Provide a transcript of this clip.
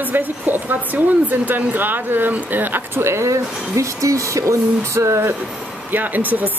Welche Kooperationen sind dann gerade aktuell wichtig und ja, interessant?